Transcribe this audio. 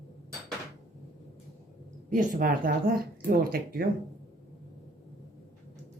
Bir su bardağı da yoğurt ekliyorum.